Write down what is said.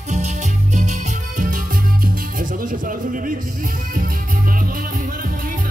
Esta noche para Ruli Mix. Para todas las mujeres bonitas.